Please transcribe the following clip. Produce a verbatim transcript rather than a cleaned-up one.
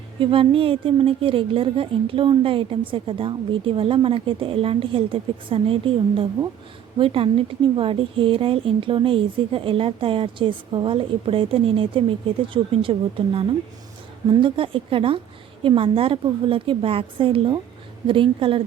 ఇవన్నీ అయితే మనకి రెగ్యులర్గా ఇంట్లో ఉండే ఐటమ్సే కదా. వీటి వల్ల మనకైతే ఎలాంటి హెల్త్ ఎఫెక్ట్స్ అనేటివి ఉండవు. వీటన్నిటిని వాడి హెయిర్ ఆయిల్ ఇంట్లోనే ఈజీగా ఎలా తయారు చేసుకోవాలో ఇప్పుడైతే నేనైతే మీకైతే చూపించబోతున్నాను. ముందుగా ఇక్కడ ఈ మందార పువ్వులకి బ్యాక్ సైడ్లో గ్రీన్ కలర్.